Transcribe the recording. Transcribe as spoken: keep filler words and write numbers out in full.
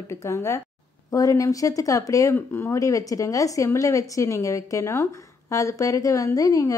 விட்டுக்கோங்க. ஒரு நிமிஷத்துக்கு அப்படியே மூடி வச்சிடுங்க. சிம்மில் வச்சு நீங்கள் வைக்கணும். அது பிறகு வந்து நீங்கள்.